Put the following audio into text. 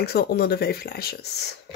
Mengsel onder de 5 glaasjes.